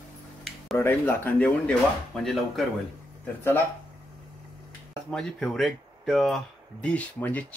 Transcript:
थोडा टाइम झाकण देऊन ठेवा म्हणजे लवकर होईल. तर चला, आज माझी फेवरेट डिश म्हणजे.